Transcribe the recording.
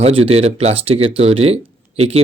হয়, যদি এটা প্লাস্টিকের তৈরি। একই।